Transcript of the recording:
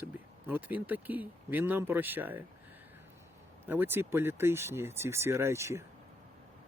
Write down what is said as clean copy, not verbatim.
Собі. От він такий, він нам прощає. А оці політичні, ці всі речі.